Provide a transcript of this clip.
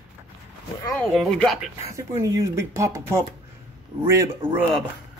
Oh, almost dropped it. I think we're going to use Big Poppa Pump Rib Rub.